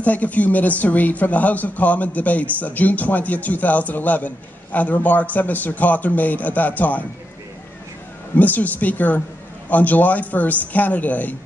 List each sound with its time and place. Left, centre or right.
0.0 s speech: left
8.4 s speech: left